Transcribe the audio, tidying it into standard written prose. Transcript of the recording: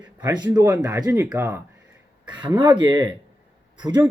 관심도가 낮으니까 강하게 부정.